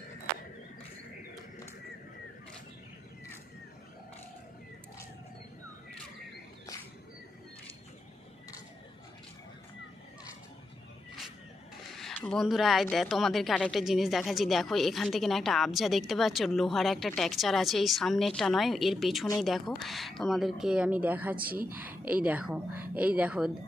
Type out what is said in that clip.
বন্ধুরা, তোমাদেরকে আরেকটা জিনিস দেখাচ্ছি। দেখো এখান থেকে না একটা আবজা দেখতে পাচ্ছ, লোহার একটা টেক্সচার আছে, এই সামনেরটা নয়, এর পেছনেই দেখো, তোমাদেরকে আমি দেখাচ্ছি। এই দেখো, এই দেখো।